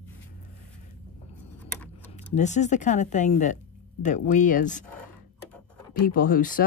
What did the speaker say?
This is the kind of thing that we as people who sew